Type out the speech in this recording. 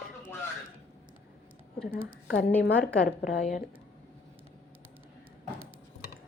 Kannimar Karupparayan.